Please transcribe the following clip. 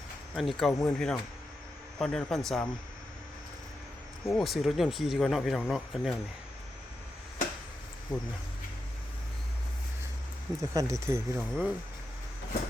อันนี้90,000พี่น้อง ผ่อนเดือน1,300โอ้ซื้อรถยนต์ขี่ดีกว่าเนาะพี่น้องเนาะกันแนวนี้ พูดนะ มีแต่คันเท่ๆพี่น้องเอ้ย